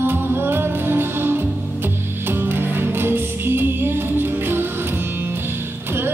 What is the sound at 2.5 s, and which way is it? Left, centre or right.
Music, right.